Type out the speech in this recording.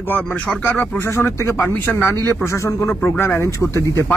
মানে সরকার বা প্রশাসনের থেকে পারমিশন না নিলে প্রশাসন কোনো প্রোগ্রাম অ্যারেঞ্জ করতে দিতে পারে।